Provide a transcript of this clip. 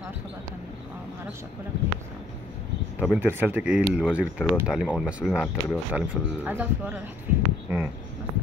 عارفه بقى، كان ما أعرفش اكلها إيه بصراحة. طب انت رسالتك إيه لوزير التربية والتعليم أو المسؤولين عن التربية والتعليم في عايزه اعرف الورقة راحت فين. بس.